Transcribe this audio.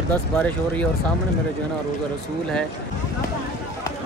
10 बारिश हो रही है और सामने मेरे जो है ना रोज़ा रसूल है।